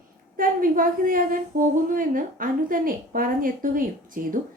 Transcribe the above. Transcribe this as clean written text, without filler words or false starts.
താൻ വിവാഹിതയാകാൻ പോകുന്നുവെന്ന് അനു തന്നെ പറഞ്ഞെത്തുകയും ചെയ്തു.